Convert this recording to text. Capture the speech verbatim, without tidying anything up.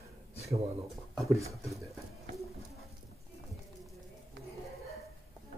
しかもあの、アプリ使ってるんで。